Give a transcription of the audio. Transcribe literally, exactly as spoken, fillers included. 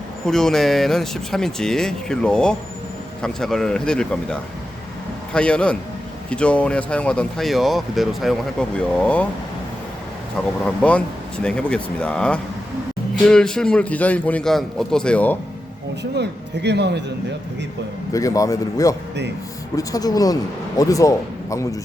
후륜에는 십삼 인치 휠로 장착을 해드릴 겁니다. 타이어는 기존에 사용하던 타이어 그대로 사용할 거고요. 작업을 한번 진행해 보겠습니다. 휠 실물 디자인 보니까 어떠세요? 어, 실물 되게 마음에 드는데요. 되게 이뻐요. 되게 마음에 들고요. 네. 우리 차주분은 어디서 방문 주신?